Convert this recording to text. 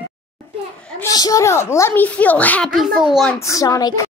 Shut up. Let me feel happy for once, Sonic.